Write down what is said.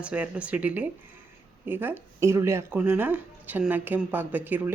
ಎರಡು ಸಿಡಿಲಿ. ಈಗ ಈರುಳ್ಳಿ ಹಾಕ್ಕೊಳ್ಳೋಣ. ಚೆನ್ನಾಗಿ ಕೆಂಪಾಗಬೇಕು ಈರುಳ್ಳಿ.